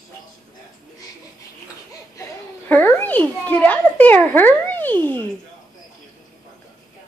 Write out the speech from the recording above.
Hurry! Get out of there! Hurry!